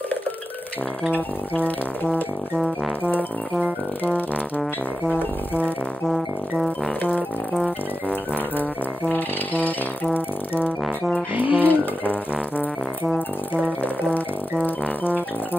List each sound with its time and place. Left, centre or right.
1.1 s music: left
5.1 s music: left
7.0 s music: left
9.1 s music: left
11.3 s speech: right
11.7 s music: left